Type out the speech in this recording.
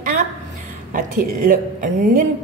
Áp, thị lực liên.